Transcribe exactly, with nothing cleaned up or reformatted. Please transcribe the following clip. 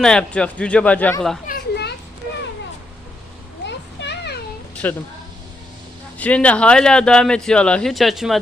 Ne yapacak cüce bacakla. Başladım. Şimdi hala devam ediyorlar. Hiç açmadım.